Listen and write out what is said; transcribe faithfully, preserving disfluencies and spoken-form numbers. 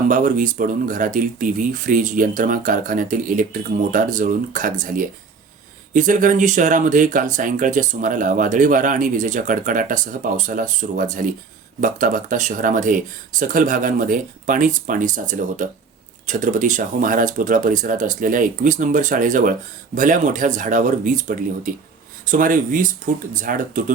खांबावर वीज पडून घरातील टीव्ही, फ्रीज, यंत्रमाग कारखान्यातील इलेक्ट्रिक मोटार जळून खाक झाली आहे. इचलकरंजी शहरामध्ये काल सायंकाळच्या सुमाराला वादळी वारा आणि विजेच्या कडकडाटासह पावसाला सुरुवात झाली. बघता बघता शहरामध्ये सखल भागांमध्ये पाणीच पाणी साचलं होतं. छत्रपती शाहू महाराज पुतळा परिसरात असलेल्या एकवीस नंबर शाळेजवळ भल्या मोठ्या झाडावर वीज पडली होती. सुमारे वीस फूट झाड तुटून.